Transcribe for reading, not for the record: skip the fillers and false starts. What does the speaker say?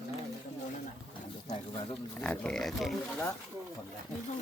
โอเค โอเค.